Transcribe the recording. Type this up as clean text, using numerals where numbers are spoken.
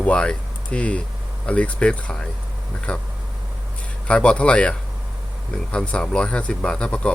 ที่ AliExpress ขายนะครับ ขายบอร์ดเท่าไหร่อ่ะ 1,350 บาท ถ้าประกอบ